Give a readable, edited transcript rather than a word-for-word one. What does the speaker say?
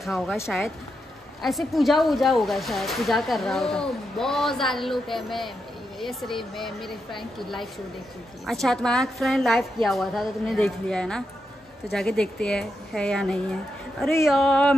होगा शायद, ऐसे पूजा वूजा होगा शायद, पूजा कर रहा होगा। बहुत सारे लोग हैं। मैं yesterday मैं मेरे फ्रेंड की लाइव शो देखी थी। अच्छा, तुम्हारा फ्रेंड लाइव किया हुआ था तो तुमने देख लिया है ना, तो जाके देखते हैं है या नहीं है। अरे यार।